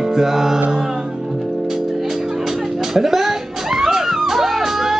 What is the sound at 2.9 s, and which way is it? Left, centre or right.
Music, centre.